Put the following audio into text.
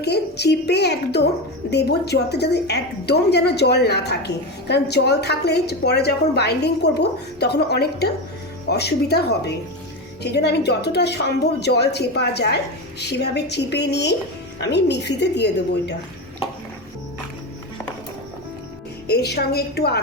চিপে একদম দেবো, যাতে একদম যেন জল না থাকে, কারণ জল থাকলে পরে যখন বাইন্ডিং করব তখন অনেকটা অসুবিধা হবে। সেই জন্য আমি যতটা সম্ভব জল চেপা যায় সেভাবে চিপে নিয়েই আমি মিক্সিতে দিয়ে দেবো এটা। এর সঙ্গে একটু।